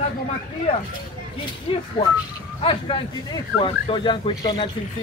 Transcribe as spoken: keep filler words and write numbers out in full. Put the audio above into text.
Momaktia, kin ijkuak, axkan kin ijkuak toyankuik tonaltsintsin.